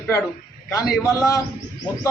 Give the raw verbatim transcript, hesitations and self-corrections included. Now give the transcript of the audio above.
చెప్పాడు. కానీ ఇవాళ మొత్తం.